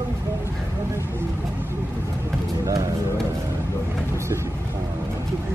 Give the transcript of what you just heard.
Là, le chef il prend.